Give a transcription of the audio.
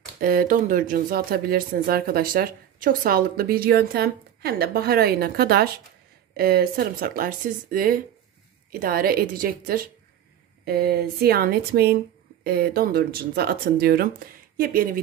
Dondurucunuza atabilirsiniz arkadaşlar. Çok sağlıklı bir yöntem. Hem de bahar ayına kadar sarımsaklar sizi idare edecektir. Ziyan etmeyin. Dondurucunuza atın diyorum. Yepyeni